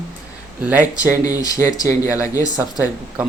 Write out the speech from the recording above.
Like చేయండి, share చేయండి, అలాగే సబ్స్క్రైబ్.